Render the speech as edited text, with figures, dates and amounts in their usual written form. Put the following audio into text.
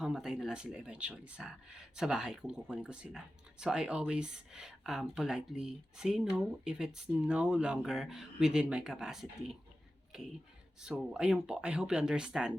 Mamatay na lang sila eventually sa bahay kung kukunin ko sila. So I always politely say no if it's no longer within my capacity. Okay? So, ayun po. I hope you understand.